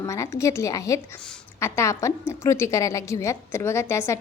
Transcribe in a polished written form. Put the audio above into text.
प्रमाणात घेतले आहेत. आता आपण कृती करायला घेऊयात. तर बघा, त्यासाठी.